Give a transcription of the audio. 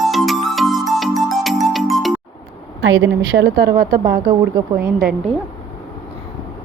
5 నిమిషాల తర్వాత బాగా ఉడికిపోయిందండి.